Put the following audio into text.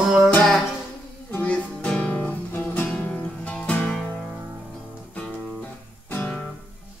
Lie with me.